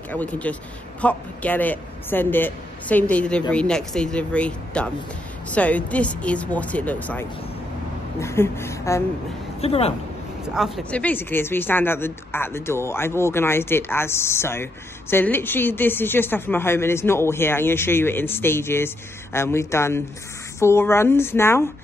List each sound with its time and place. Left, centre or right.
0.1 s a woman's voice: centre
9.6 s speech: left
10.4 s a woman's voice: centre